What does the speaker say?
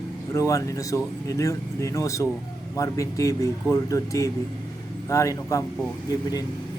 Ruan Linoso, Marvin TV, Cool Dude TV, Karen Ocampo, Jubilin.